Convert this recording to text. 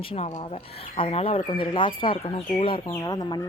Tension ஆவா அவள். அதனால் அவளுக்கு கொஞ்சம் ரிலாக்ஸாக இருக்கணும், கூலாக இருக்கணுங்கிறனால அந்த மணி.